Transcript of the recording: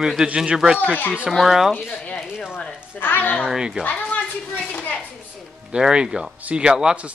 Move the gingerbread cookie somewhere else. You don't want to sit on that. There you go. I don't want you breaking that too soon. There you go. So you got lots of